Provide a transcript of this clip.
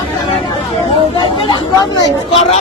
Nigeria government corrupt.